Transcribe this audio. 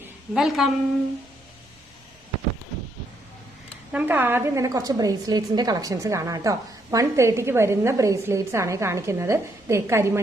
Welcome. നമുക്ക് ആദ്യം തന്നെ കുറച്ച് ബ്രേസ്ലെറ്റ്സിന്റെ കളക്ഷൻസ് കാണാം കേട്ടോ. 130-ക്ക് വരുന്ന ബ്രേസ്ലെറ്റ്സ് ആണ് കാണിക്കുന്നത്. കരിമണി.